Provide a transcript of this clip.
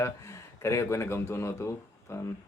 ખરેખર કોઈને ગમતું નહોતું, પણ.